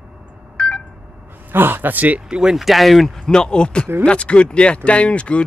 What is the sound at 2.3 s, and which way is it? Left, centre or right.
Speech, centre.